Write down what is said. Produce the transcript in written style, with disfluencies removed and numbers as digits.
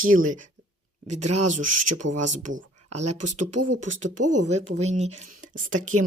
Хотіли відразу ж, щоб у вас був. Але поступово-поступово ви повинні з таким.